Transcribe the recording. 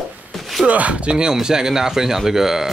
今天我们现在跟大家分享这个。